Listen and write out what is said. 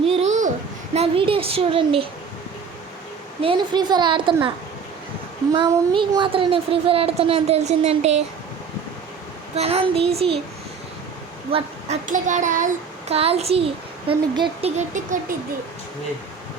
మీరు నా వీడియోస్ చూడండి. నేను ఫ్రీ ఫైర్ ఆడుతున్నా. మా మమ్మీకి మాత్రం నేను ఫ్రీ ఫైర్ ఆడుతున్నా అని తెలిసిందంటే పెనం తీసి అట్ల కాడ కాల్చి నన్ను గట్టి గట్టి కొట్టిద్ది.